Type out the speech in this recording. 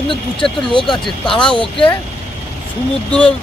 দু চারটে লোক আছে, তারা ওকে সমুদ্র।